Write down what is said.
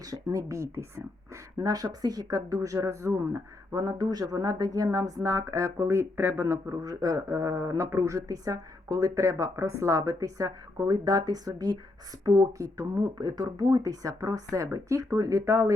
Не бійтеся. Наша психіка дуже розумна, вона дає нам знак, коли треба напружитися, коли треба розслабитися, коли дати собі спокій. Тому турбуйтеся про себе. Ті, хто літали.